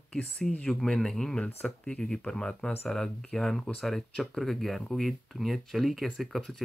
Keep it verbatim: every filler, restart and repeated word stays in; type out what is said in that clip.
किसी युग में नहीं मिल सकती, क्योंकि परमात्मा सारा ज्ञान को, सारे चक्र के ज्ञान को, ये दुनिया चली कैसे, कब से चली।